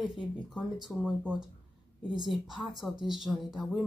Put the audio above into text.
If it becoming too much, but it is a part of this journey that we